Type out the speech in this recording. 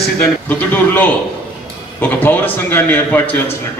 దాన్ని ప్రొద్దుటూరులో ఒక పౌర సంఘాన్ని ఏర్పాటు చేయాల్సిన.